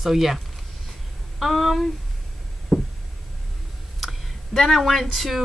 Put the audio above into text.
So yeah. Then I went to